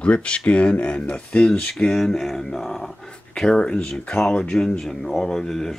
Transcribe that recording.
Grip skin and the thin skin and keratins and collagens and all of the